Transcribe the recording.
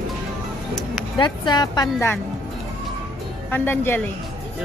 That's pandan. Pandan jelly.